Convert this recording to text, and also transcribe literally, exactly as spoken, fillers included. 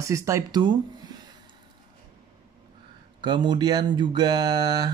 Assist Type dua. Kemudian juga.